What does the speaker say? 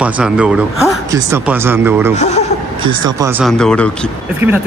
Pasando, bro? ¿Qué está pasando, bro? ¿Qué está pasando, bro? Es que mira,